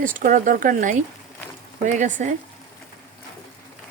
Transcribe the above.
Test করার দরকার নাই, হয়ে গেছে।